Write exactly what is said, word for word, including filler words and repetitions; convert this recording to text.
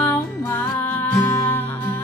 Alma.